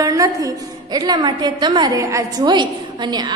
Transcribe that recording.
નથી, એટલા માટે તમારે આ જોઈ અને.